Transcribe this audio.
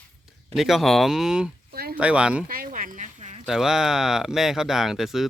อันนี้ก็หอม กล้วย ไต้หวัน ไต้หวันนะคะ แต่ว่าแม่เขาด่างแต่ซื้อ